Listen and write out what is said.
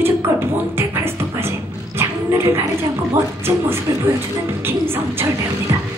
뮤지컬 몬테크리스토까지 장르를 가리지 않고 멋진 모습을 보여주는 김성철 배우입니다.